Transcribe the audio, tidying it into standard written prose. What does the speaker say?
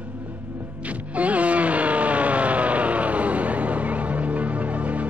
(no speech)